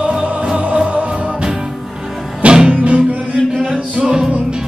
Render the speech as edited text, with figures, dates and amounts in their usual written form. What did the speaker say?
Cuando calienta el sol.